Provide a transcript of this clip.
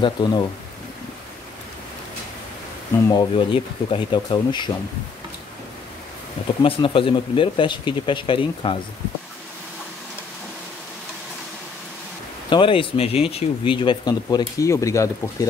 Ainda tô no móvel ali, porque o carretel caiu no chão. Eu tô começando a fazer meu primeiro teste aqui de pescaria em casa. Então era isso, minha gente. O vídeo vai ficando por aqui. Obrigado por ter